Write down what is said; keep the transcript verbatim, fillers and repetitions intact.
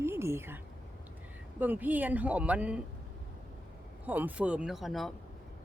ดีค่ะ เบิ่งพี่อันหอมมัน หอมเฟิร์มเนาะค่ะเนาะ